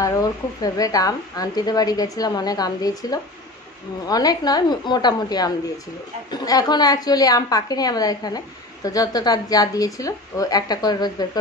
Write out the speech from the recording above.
আর ওর খুব ফেভারিট আম। আন্টিদের বাড়ি গেছিলাম, অনেক আম দিয়েছিল, অনেক নয় মোটামুটি আম দিয়েছিল। এখনও অ্যাকচুয়ালি আম পাকেনি আমাদের এখানে, তো যতটা যা দিয়েছিল ও একটা করে রোজ বের করে।